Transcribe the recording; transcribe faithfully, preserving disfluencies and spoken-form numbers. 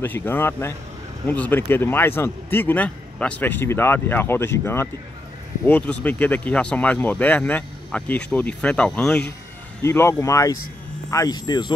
Gigante, né? Um dos brinquedos mais antigos, né? Das festividades é a roda gigante. Outros brinquedos aqui já são mais modernos, né? Aqui estou de frente ao Range. E logo mais às dezoito.